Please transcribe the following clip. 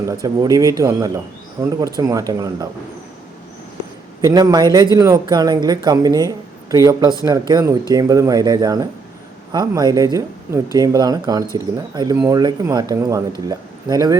വെച്ചാൽ body weight വന്നല്ലോ, അതുകൊണ്ട് കുറച്ച് മാറ്റങ്ങളുണ്ടാവും. പിന്നെ മൈലേജിൽ നോക്കുകയാണെങ്കിൽ കമ്പനി ട്രിയോ പ്ലസിന് ഇറക്കിയത് 150 മൈലേജാണ്. ആ മൈലേജ് 150 കാണിച്ചിരിക്കുന്നത്. അതിൽ മുകളിലേക്ക് മാറ്റങ്ങൾ വന്നിട്ടില്ല. നിലവിൽ.